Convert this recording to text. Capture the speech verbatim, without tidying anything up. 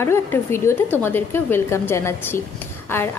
আরও একটা ভিডিওতে তোমাদেরকে welcome জানাচ্ছি। আর।